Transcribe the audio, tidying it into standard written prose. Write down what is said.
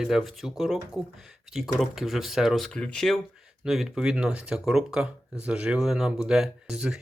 Йде в цю коробку. В тій коробці вже все розключив. Ну і відповідно ця коробка заживлена буде з.